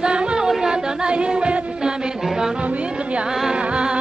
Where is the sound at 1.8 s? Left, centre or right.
Right.